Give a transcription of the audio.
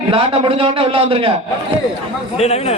இந்த ஆட்டம் முடிஞ்ச உடனே உள்ள வந்துருங்க.